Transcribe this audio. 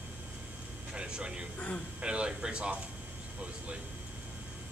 Kind of showing you, kind of like breaks off supposedly.